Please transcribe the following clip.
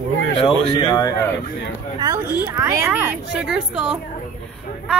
L-E-I-F. L-E-I-F. Mandy, Sugar Skull.